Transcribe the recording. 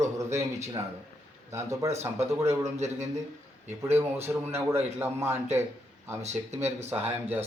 హృదయం ఇచ్చినాడు. దాంతోపాటు సంపద కూడా ఇవ్వడం జరిగింది. ఎప్పుడేం అవసరం ఉన్నా కూడా ఇట్లా అమ్మా అంటే ఆమె శక్తి మేరకు సహాయం చేస్తారు.